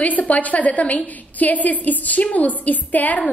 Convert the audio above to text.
Isso pode fazer também que esses estímulos externos